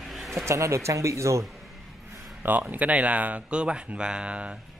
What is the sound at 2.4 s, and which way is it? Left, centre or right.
Speech, right.